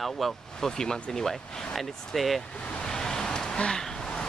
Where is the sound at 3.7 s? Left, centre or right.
Left.